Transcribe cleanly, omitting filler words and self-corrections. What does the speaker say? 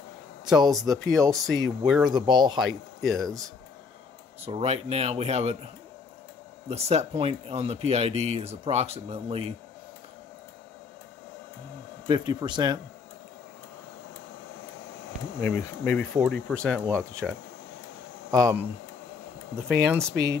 Tells the PLC where the ball height is. So right now we have it, the set point on the PID is approximately 50%, maybe 40%, we'll have to check. The fan speed.